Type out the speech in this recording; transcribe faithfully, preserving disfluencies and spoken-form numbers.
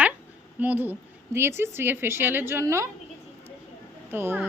আর মধু দিয়েছি স্ত্রীর ফেসিয়ালের জন্য। তো।